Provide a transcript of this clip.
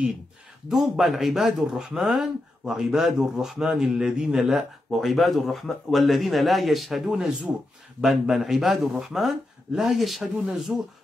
Donk, bann Ibadur Rahman, wa ibadur Rahman alladhina la yashhaduna zur. Bann Ibadur Rahman, la yashhaduna zur.